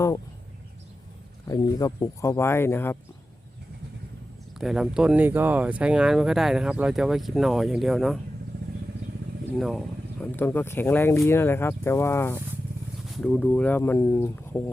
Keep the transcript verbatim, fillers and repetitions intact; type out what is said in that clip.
ใครมีก็ปลูกเข้าไว้นะครับ แต่ลำต้นนี่ก็ใช้งานไม่ค่อยได้นะครับ เราจะไว้กินหน่ออย่างเดียวเนาะ กินหน่อลำต้นก็แข็งแรงดีนั่นแหละครับ แต่ว่า ดูดูแล้วมันคง